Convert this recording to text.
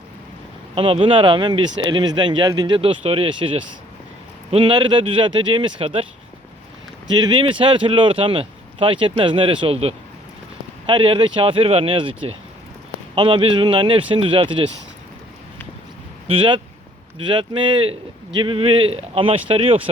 Ama buna rağmen biz elimizden geldiğince dosdoğru yaşayacağız. Bunları da düzelteceğimiz kadar girdiğimiz her türlü ortamı, fark etmez neresi oldu. Her yerde kafir var ne yazık ki. Ama biz bunların hepsini düzelteceğiz. Düzeltme gibi bir amaçları yok.